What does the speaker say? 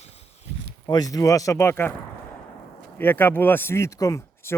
Ось друга собака, яка була свідком цього.